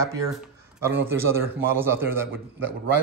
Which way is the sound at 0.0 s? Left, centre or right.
Centre.